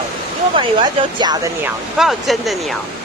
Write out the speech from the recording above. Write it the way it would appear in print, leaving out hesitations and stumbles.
因为我本来以为它只有假的鸟，它有真的鸟。